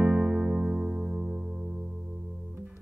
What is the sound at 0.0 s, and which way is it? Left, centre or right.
Electric piano, right.